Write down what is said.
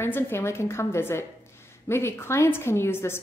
Friends and family can come visit. Maybe clients can use this.